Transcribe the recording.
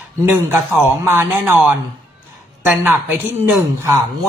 1กับ2มาแน่นอน แต่หนักไปที่1ค่ะงวด